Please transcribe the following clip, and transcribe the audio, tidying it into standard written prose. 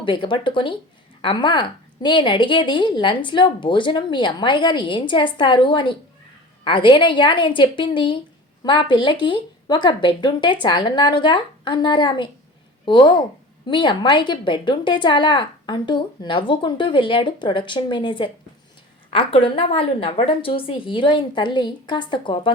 బిగబట్టుకుని, అమ్మా, నేనడిగేది లంచ్లో భోజనం మీ అమ్మాయి గారు ఏం చేస్తారు అని. అదేనయ్యా నేను చెప్పింది, మా పిల్లకి ఒక బెడ్డుంటే చాలన్నానుగా అన్నారామె. ఓ, మీ అమ్మాయికి బెడ్డుంటే చాలా అంటూ నవ్వుకుంటూ వెళ్ళాడు ప్రొడక్షన్ మేనేజర్. అక్కడున్న వాళ్ళు నవ్వడం చూసి హీరోయిన్ తల్లి కాస్త కోపంగా.